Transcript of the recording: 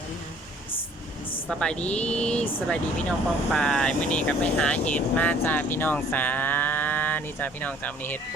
สบายดีสบายดีพี่น้องปองปายมื้อนี้ก็ไปหาเห็ดมาจ้าพี่น้องจ้านี่จ้าพี่น้องจ้ามื้อนี้เห็ด